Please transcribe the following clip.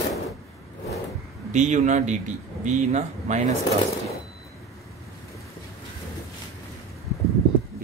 Tuna DD, வினா minus cos D.